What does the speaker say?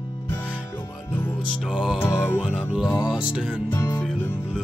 You're my North Star when I'm lost and feeling blue.